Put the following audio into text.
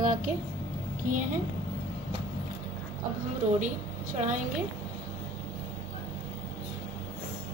लगा के किए हैं। अब हम रोड़ी चढ़ाएंगे।